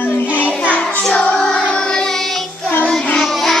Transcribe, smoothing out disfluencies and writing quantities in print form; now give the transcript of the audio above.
恭喜發財，恭喜。